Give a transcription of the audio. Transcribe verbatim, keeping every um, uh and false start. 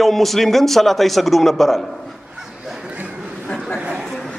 ሙስሊም ግን ሰላት አይሰግዱም ነበር አለ።